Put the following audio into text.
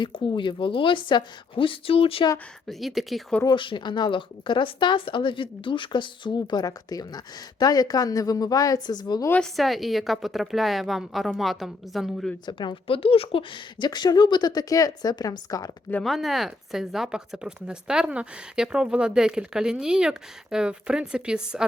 Лікує волосся, густюча і такий хороший аналог Керастас, але віддушка суперактивна. Та, яка не вимивається з волосся і яка потрапляє вам ароматом, занурюється прямо в подушку. Якщо любите таке, це прям скарб. Для мене цей запах — це просто нестерпно. Я пробувала декілька лінійок, в принципі, з